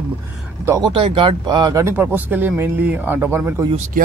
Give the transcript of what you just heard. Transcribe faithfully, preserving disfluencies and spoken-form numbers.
Dog होता है guard guarding purpose के लिए मेनली डॉबरमैन को यूज़ किया।